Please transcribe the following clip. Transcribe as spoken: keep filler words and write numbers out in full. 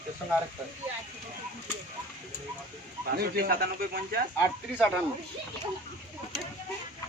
এর সঙ্গে আরেকটা। বাষট্টি সাতানব্বই পঞ্চাশ আটত্রিশ আটান্ন।